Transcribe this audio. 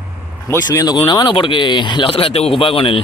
Voy subiendo con una mano porque la otra la tengo ocupada con el.